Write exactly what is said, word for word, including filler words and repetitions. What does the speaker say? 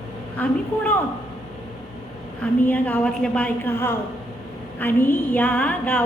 आम्ही कोण आहोत? आम्ही या गावातल्या बायका आहोत आणि या गाव.